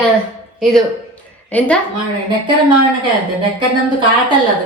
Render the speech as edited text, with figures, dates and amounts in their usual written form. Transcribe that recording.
ಇದು ಎಂತ? ನೆಕ್ಕರೆ ಮಾವಿನಕಾಯಿ ಅಂತ. ನೆಕ್ಕರೆ ನಮ್ದು ಕಾಟಲ್ಲ ಅದು.